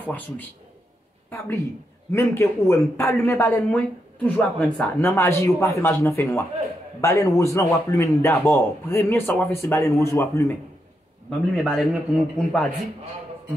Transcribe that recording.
Fwa sou li. Pa bliye, menm ke ou wè m pa limen balèn mwen, toujou aprann sa. Nan maji, yo pa fè maji nan fè nwa. Balèn woz lan, w ap limen l dabò. Premye sa w ap fè se balèn woz ou ap limen. Ban m limen balèn mwen pou nou pa di.